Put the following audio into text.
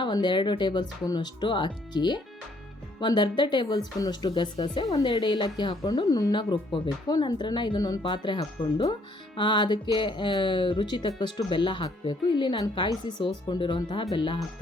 ಒಂದೆರಡು ಟೇಬಲ್ ಸ್ಪೂನಷ್ಟು ಅಕ್ಕಿ, ಒಂದು ಅರ್ಧ ಟೇಬಲ್ ಸ್ಪೂನಷ್ಟು ಗಸಗಸೆ, ಒಂದೆರಡು ಏಲಕ್ಕಿ ಹಾಕ್ಕೊಂಡು ನುಣ್ಣಗೆ ರುಬ್ಕೋಬೇಕು. ನಂತರ ಇದನ್ನೊಂದು ಪಾತ್ರೆ ಹಾಕ್ಕೊಂಡು ಅದಕ್ಕೆ ರುಚಿ ತಕ್ಕಷ್ಟು ಬೆಲ್ಲ ಹಾಕಬೇಕು. ಇಲ್ಲಿ ನಾನು ಕಾಯಿಸಿ ಸೋಸ್ಕೊಂಡಿರುವಂತಹ ಬೆಲ್ಲ ಹಾಕ್ತಾ.